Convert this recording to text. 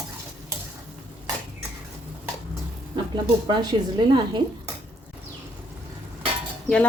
आपला भोपळा शिजलेला आहे. याला.